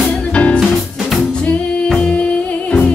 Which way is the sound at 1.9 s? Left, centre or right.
Centre.